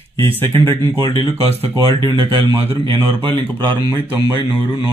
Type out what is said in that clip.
ఈ సెకండ్ రకం క్వాలిటీలు కాస్త క్వాలిటీ ఉండే కాయలు మాత్రం 80 రూపాయలు ఇంకా ప్రారంభమై 90, 100,